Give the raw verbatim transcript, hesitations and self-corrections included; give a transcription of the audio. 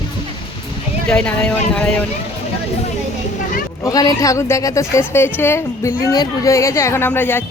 জয় নারায়ণ নারায়ণ। ওখানে ঠাকুর দেখা তো শেষ হয়েছে, বিল্ডিং এর পুজো হয়ে গেছে, এখন আমরা যাচ্ছি।